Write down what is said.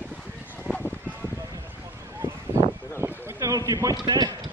Pojďte holky, pojďte!